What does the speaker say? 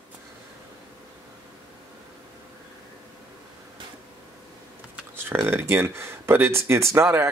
Let's try that again. But it's not